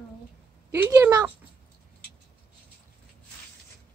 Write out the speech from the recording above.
You can get him out.